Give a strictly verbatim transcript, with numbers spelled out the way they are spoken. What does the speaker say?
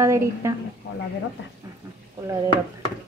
Coladerita. Coladerota. Ajá, coladerota.